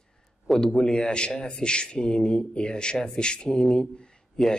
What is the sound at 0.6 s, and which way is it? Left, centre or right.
Speech, centre.